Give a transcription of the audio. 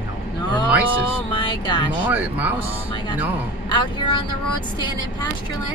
No. Or mice. Oh my gosh. Mouse? Oh my gosh. No. Out here on the road, staying in pasture land.